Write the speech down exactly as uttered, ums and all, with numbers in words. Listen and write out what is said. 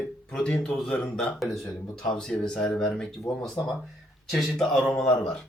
Protein tozlarında, öyle söyleyeyim, bu tavsiye vesaire vermek gibi olmasın ama çeşitli aromalar var.